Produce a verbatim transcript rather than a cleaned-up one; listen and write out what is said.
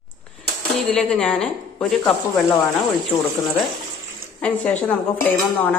ഇനി ഇതിലേക്ക് ഞാൻ ഒരു കപ്പ് വെള്ളമാണ് ഒഴിച്ചു കൊടുക്കുന്നത്. അതിനുശേഷം നമുക്ക് ഫ്ലെയിം ഒന്ന് ഓൺ.